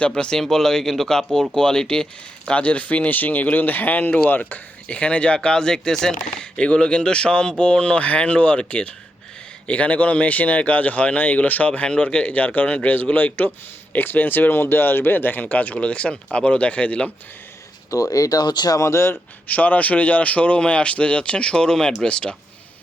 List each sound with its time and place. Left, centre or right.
0.0 s speech: centre
2.5 s speech: left
11.9 s speech: centre
18.8 s speech: left
19.5 s speech: left